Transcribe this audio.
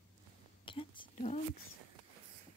Cats and dogs.